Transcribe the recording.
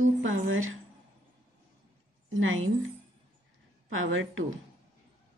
2 power 9 power 2.